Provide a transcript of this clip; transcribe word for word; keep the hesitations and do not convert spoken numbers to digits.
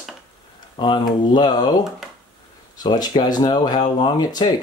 On low. So I'll let you guys know how long it takes.